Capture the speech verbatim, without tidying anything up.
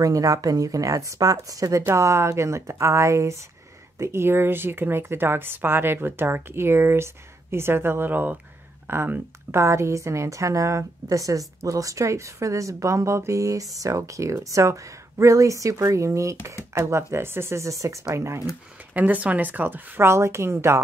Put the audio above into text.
Bring it up and you can add spots to the dog and like the eyes, the ears. You can make the dog spotted with dark ears. These are the little um, bodies and antenna. This is little stripes for this bumblebee. So cute. So really super unique. I love this. This is a six by nine. And this one is called Frolicking Dog.